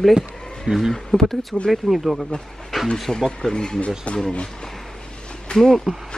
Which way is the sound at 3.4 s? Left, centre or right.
Left.